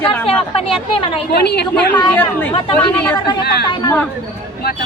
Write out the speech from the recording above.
नगरसेवक पण येत नाही म्हणा इथं. कोणी येत नाही. मतं मागायला बरोबर येतात टायमावर. मत.